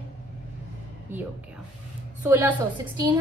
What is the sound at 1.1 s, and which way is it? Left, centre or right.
A woman's voice, centre.